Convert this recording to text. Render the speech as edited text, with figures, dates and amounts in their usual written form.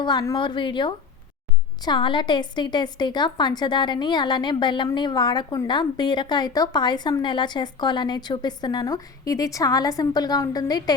One more video. చాలా టేస్టీగా పంచదారని అలానే బెల్లంని వాడకుండా బీరకాయతో పాయసం ఎలా చేసుకోవాలనేది చూపిస్తున్నాను. ఇది చాలా సింపుల్గా ఉంటుంది.